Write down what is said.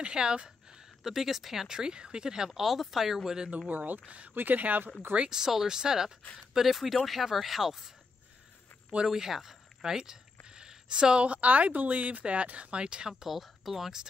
Have the biggest pantry, we could have all the firewood in the world, we could have great solar setup, but if we don't have our health, what do we have, right? So I believe that my temple belongs to